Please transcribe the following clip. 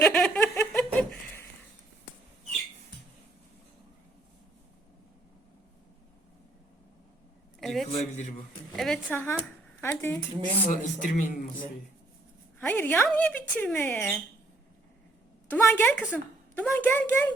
Evet. Yıkılabilir bu. Evet Taha. Hadi. Bitirmeye mi oynasam? İttirmeyin masayı. Hayır ya, niye bitirmeye? Duman gel kızım. Duman gel gel.